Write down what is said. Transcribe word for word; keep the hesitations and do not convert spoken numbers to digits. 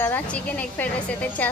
కదా, chicken egg fried rice అయితే.